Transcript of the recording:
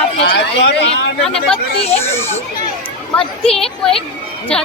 આપીએ છીએ. અને બધી એકો એક.